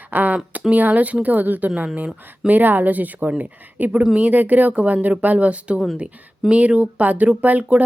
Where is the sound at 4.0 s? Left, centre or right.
Right.